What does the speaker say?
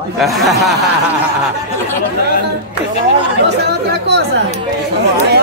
No sea otra cosa.